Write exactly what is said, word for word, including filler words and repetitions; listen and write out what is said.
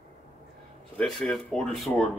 So this is Order Sword.